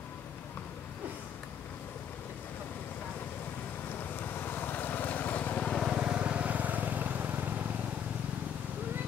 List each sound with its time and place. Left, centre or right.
4.2 s vehicle: left
5.7 s vehicle: centre
5.9 s vehicle: centre